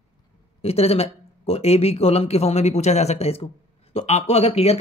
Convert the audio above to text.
इस तरह से मैं को A B column के फॉर्म में भी पूछा जा सकता है इसको। तो आपको अगर क्लियर।